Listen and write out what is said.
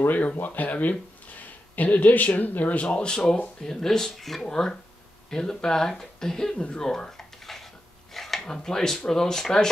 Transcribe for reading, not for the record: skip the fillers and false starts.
Or what have you. In addition, there is also in this drawer in the back a hidden drawer, a place for those special.